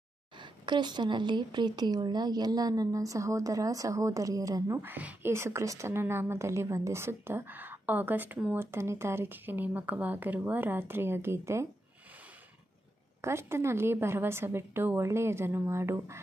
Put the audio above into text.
ಕ್ರಿಸ್ತನಲ್ಲಿ ಪ್ರೀತಿಯುಳ್ಳ ಎಲ್ಲ ನನ್ನ ಸಹೋದರ ಸಹೋದರಿಯರನ್ನು ಯೇಸುಕ್ರಿಸ್ತನ ನಾಮದಲ್ಲಿ ವಂದಿಸುತ್ತಾ ಆಗಸ್ಟ್ 30ನೇ ತಾರೀಕಿಗೆ ನೇಮಕವಾಗಿರುವ ರಾತ್ರಿಯ ಗೀತೆ. ಕರ್ತನಲ್ಲಿ ಭರವಸವಿಟ್ಟು ಒಳ್ಳೆಯದನ್ನು ಮಾಡು.